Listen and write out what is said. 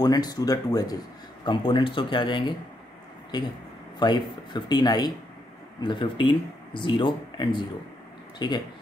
Components to the two edges, components तो क्या आ जाएंगे, ठीक है, 5 15 आई मतलब 15 0 एंड 0, ठीक है।